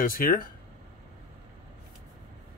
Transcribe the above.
Is here.